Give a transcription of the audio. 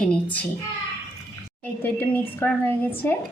নিচ্ছি। এই তো এটা মিক্স করা হয়ে গেছে।